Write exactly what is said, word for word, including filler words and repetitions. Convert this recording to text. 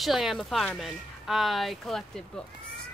Actually, I'm a fireman. I collected books.